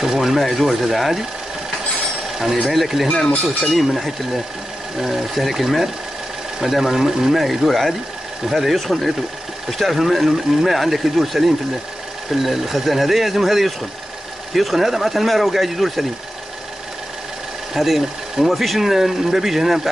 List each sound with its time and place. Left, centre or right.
0.0 s speech: centre
2.3 s speech: centre
17.7 s speech: centre